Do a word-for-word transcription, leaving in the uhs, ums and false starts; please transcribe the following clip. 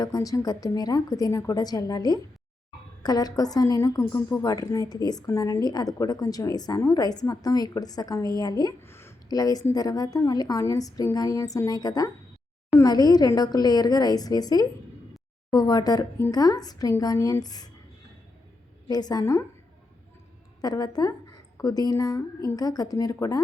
కొంచెం కొత్తిమీర, పుదీనా కూడా చల్లాలి. కలర్ కోసం నేను కుంకుమ పువ్వు వాటర్ని అయితే తీసుకున్నానండి. అది కూడా కొంచెం వేసాను. రైస్ మొత్తం వేయకూడదు, సగం వేయాలి. ఇలా వేసిన తర్వాత మళ్ళీ onions, spring onions ఉన్నాయి కదా, మళ్ళీ రెండో లేయర్గా రైస్ వేసి వాటర్ ఇంకా స్ప్రింగ్ ఆనియన్స్ వేసాను. తర్వాత పుదీనా ఇంకా కొత్తిమీర కూడా.